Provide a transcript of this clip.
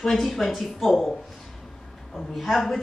2024. And we have with